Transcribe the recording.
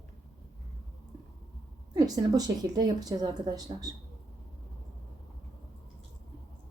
Hepsini bu şekilde yapacağız arkadaşlar.